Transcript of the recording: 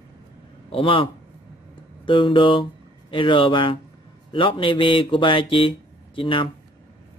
Ổn không? Tương đương R bằng log neve của 3 chia 5.